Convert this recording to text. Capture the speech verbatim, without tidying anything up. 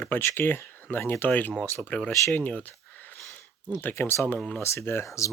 Черпачки нагнітають масло при вращенні. От. Ну, таким самим у нас іде з.